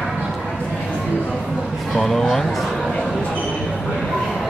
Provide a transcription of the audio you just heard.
Smaller ones.